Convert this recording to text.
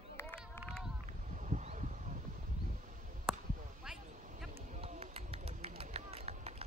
Wait. Yep.